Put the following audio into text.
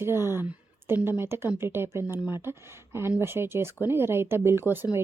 ఇక తినడం అయితే కంప్లీట్ అయిపోయింది అనమాట. హ్యాండ్ వాష్ అయి చేసుకొని ఇక రైతా బిల్ కోసం.